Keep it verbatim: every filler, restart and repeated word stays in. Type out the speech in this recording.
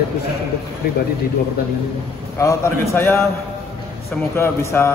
Khusus untuk pribadi di dua pertandingan ini? Kalau target saya semoga bisa.